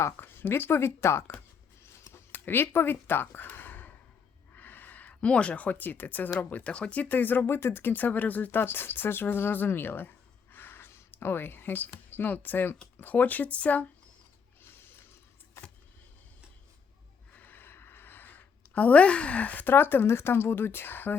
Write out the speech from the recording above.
Так. Відповідь так. Відповідь так. Може хотіти це зробити. Хотіти і зробити кінцевий результат, це ж ви зрозуміли. Ой, ну це хочеться. Але втрати в них там будуть.